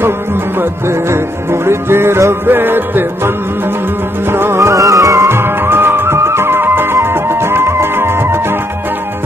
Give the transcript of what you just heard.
محمد مڑ جے رہوے تے مناں۔